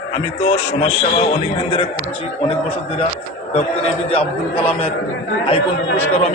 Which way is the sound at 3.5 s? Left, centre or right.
Left.